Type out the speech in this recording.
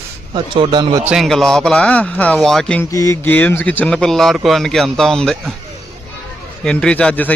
అది చూడడానికి వచ్చా. ఇంకా లోపల వాకింగ్కి, గేమ్స్కి, చిన్నపిల్లలు ఆడుకోవడానికి అంతా ఉంది. Entry charges.